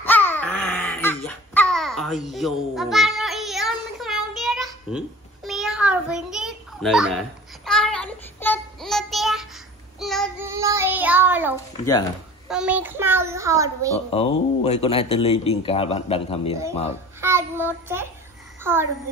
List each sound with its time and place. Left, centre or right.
0.0 s babbling: centre
9.9 s child singing: centre
12.4 s a child's voice: centre
13.9 s speech: centre
17.2 s child singing: centre
18.6 s a child's voice: centre